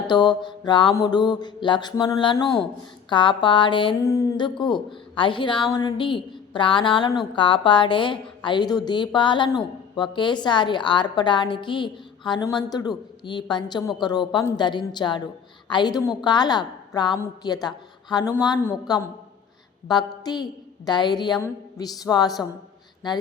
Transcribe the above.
తో రాముడు లక్ష్మణులను కాపాడేందుకు, అహిరావణుడి ప్రాణాలను కాపాడే ఐదు దీపాలను ఒకేసారి ఆర్పడానికి హనుమంతుడు ఈ పంచముఖ రూపం ధరించాడు. ఐదు ముఖాల ప్రాముఖ్యత. హనుమాన్ ముఖం భక్తి, ధైర్యం, విశ్వాసం.